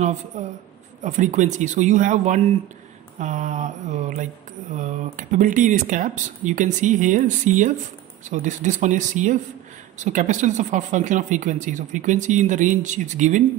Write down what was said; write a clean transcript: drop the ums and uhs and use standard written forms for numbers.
Of a frequency. So you have one capability in SCAPS. You can see here CF. So this one is CF. So capacitance is a function of frequency. So frequency in the range is given.